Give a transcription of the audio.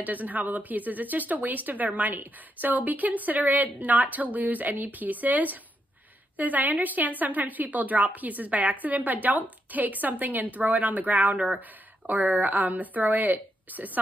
Doesn't have all the pieces. It's just a waste of their money. So be considerate not to lose any pieces. Because I understand sometimes people drop pieces by accident, but don't take something and throw it on the ground or throw it